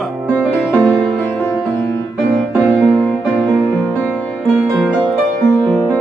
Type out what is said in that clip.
(no speech)